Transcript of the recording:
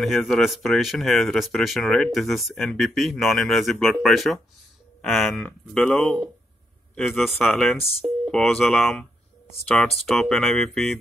Here's the respiration, here's the respiration rate. This is NBP, non-invasive blood pressure. And below is the silence, pause alarm, start stop NIBP.